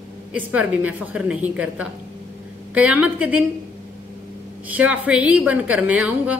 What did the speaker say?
इस पर भी मैं फ़ख्र नहीं करता। क़यामत के दिन शाफ़ी बनकर मैं आऊँगा।